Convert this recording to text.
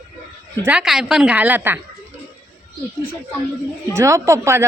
जा, काय पण घाल आता. झोप पप्पा.